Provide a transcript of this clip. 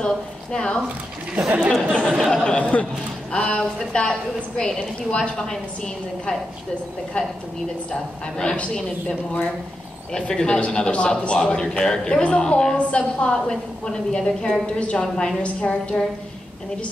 Now. But that it was great. And if you watch behind the scenes and cut the deleted stuff, I'm actually in it a bit more. I figured there was another subplot with your character. There was a whole subplot with one of the other characters, John Viner's character, and they just